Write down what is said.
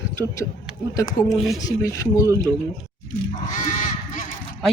Тут у такому віці більш молодому. А.